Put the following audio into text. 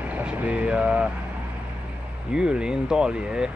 Actually, Yulin Dalie.